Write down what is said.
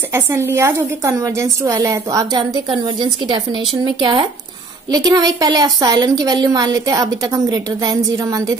Sn लिया जो कि convergence to L है। तो आप जानते हैं कन्वर्जेंस की डेफिनेशन में क्या है, लेकिन हम एक पहले एप्सिलॉन की वैल्यू मान लेते हैं। अभी तक हम ग्रेटर देन 0 मानते थे।